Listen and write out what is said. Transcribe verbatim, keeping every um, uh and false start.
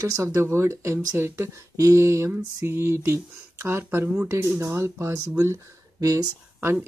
Letters of the word EAMCET E A M C E T are permuted in all possible ways and.